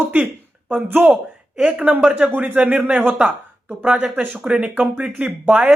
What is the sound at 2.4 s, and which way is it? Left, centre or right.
Speech, right.